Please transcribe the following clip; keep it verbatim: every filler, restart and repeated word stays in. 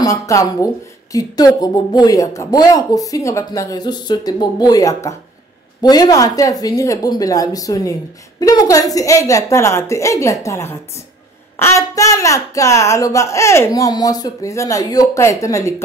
Makambo kitoko boboyaka, boyaka kofinga bato na réseau sociaux te, boboyaka, boyebaka te avenir ebombelaka biso nini. Bino mokanisi Aigle atalaka te, Aigle atalaka te, atalaka, aloba e mwa mwasi oyo mpenza nayoka ete na likambo.